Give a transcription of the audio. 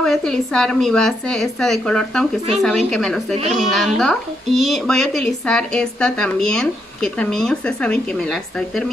Voy a utilizar mi base, esta de Colortone, que ustedes saben que me lo estoy terminando. Y voy a utilizar esta también, que también ustedes saben que me la estoy terminando.